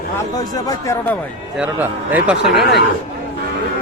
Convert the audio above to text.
মাল তো হয়েছে ভাই 13টা ভাই। 13টা। এই পাশের না?